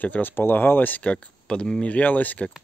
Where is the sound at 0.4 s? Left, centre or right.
Left.